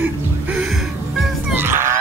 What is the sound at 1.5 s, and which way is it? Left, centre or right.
Music, right.